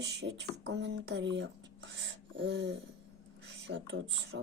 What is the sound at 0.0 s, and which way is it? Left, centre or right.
Speech, right.